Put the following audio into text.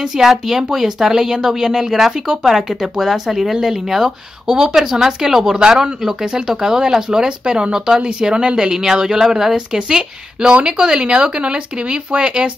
Tiempo y estar leyendo bien el gráfico para que te pueda salir el delineado. Hubo personas que lo bordaron, lo que es el tocado de las flores, pero no todas le hicieron el delineado. Yo la verdad es que sí. Lo único delineado que no le escribí fue